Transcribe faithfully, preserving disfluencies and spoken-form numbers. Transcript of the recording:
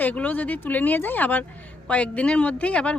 এগুলো যদি তুলে নিয়ে যাই আবার কয়েকদিনের মধ্যেই আবার।